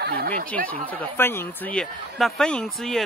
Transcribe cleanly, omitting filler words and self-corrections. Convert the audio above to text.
里面进行这个分营之夜。那分营之夜。